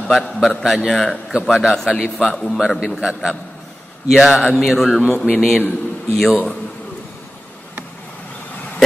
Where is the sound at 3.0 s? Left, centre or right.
Centre.